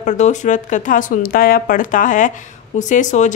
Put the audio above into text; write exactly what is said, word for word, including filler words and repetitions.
प्रदोष व्रत कथा सुनता या पढ़ता है उसे सौ।